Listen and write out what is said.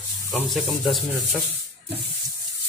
कम से कम 10 मिनट तक।